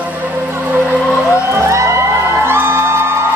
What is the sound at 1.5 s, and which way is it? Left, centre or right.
Music, right.